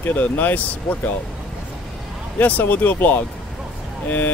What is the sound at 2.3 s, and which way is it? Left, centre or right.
Speech, left.